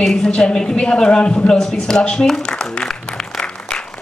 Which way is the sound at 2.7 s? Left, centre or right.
Centre.